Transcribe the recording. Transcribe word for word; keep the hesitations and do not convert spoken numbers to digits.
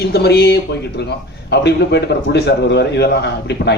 இந்த மாதிரியே போய்கிட்டு இருக்கோம். அப்படி இப்படி போயிட்டு பிறகு ப்ரொடியூசர் வருவார், இதெல்லாம் இப்படி பண்ணா.